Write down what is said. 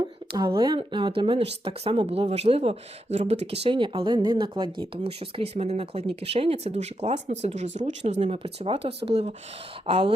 Але для мене ж так само було важливо зробити кишені, але не накладні, тому що скрізь в мене накладні кишені, це дуже класно, це дуже зручно, з ними працювати особливо. Але